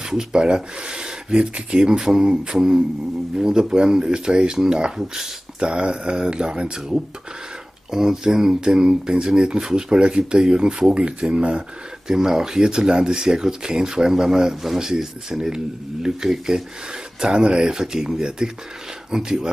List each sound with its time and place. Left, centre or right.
0.1 s speech: centre
12.1 s speech: centre